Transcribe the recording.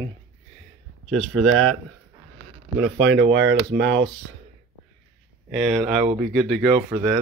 Just for that, I'm gonna find a wireless mouse and I will be good to go for this.